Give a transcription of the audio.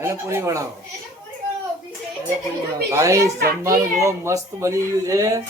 એટલે પૂરી બનાવો. ભાઈ, જમવાનું જો મસ્ત બની ગયું છે.